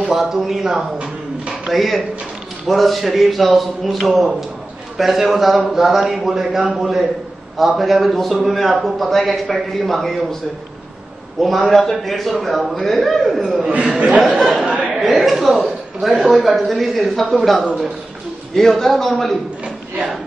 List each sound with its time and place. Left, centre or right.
0.1 s a sound: centre
1.7 s a man's voice: centre
5.7 s a sound: centre
7.5 s a man's voice: centre
11.3 s a man's voice: centre
13.4 s a sound: centre
13.9 s speech: right
14.6 s chatter: right
15.0 s a man's voice: centre